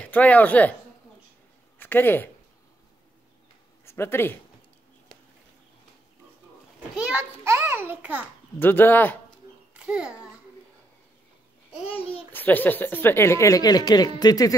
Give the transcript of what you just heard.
Твоя уже. Скорее. Смотри. Вперед Элика. Да-да. Элик. Стой, стой, стой, стой, Элик, Элик, Элик, Элик. Ты.